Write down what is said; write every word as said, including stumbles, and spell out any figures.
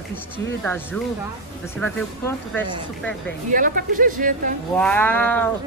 Vestida, a Ju, você vai ver o quanto veste super bem. E ela tá com G G, tá? Uau!